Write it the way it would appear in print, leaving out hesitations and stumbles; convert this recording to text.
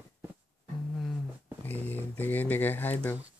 Ei dege dege hai do.